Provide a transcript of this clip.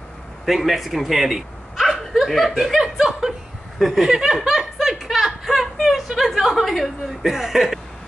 Think Mexican candy. Here. You could have told me. It was a cup. You should have told me it was in a cup.